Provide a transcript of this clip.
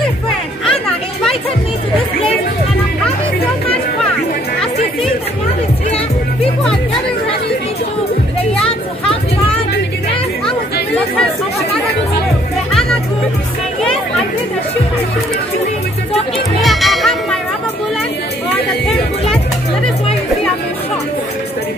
Friend Anna invited me to this place and I'm having so much fun. As you see, the yard is here. People are getting ready into the yard to have fun. Yes, I was a militant of another group, the Anna group, and yes, I did the shooting, shooting, shooting. So in here, I have my rubber bullet or the pen bullet. That is why you see I'm in shorts.